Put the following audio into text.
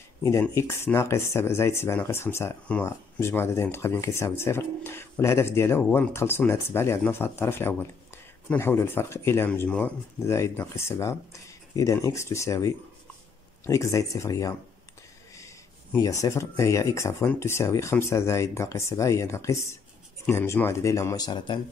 إذا x ناقص 7 زائد 7 ناقص 5 هما مجموع عددين متقابلين كيساوي 0، والهدف ديالو هو نتخلصو من هاد 7 اللي عندنا في هاد الطرف الأول. هنا نحولو الفرق إلى مجموع زائد ناقص 7. إذا x تساوي x زائد 0 هي 0، هي x عفوا تساوي 5 زائد ناقص 7 هي ناقص 2، مجموع عددين لهما إشارتان.